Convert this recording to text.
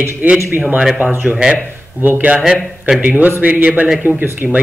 as भी हमारे पास जो है वो क्या है, कंटिन्यूअस वेरिएबल है, क्योंकि उसकी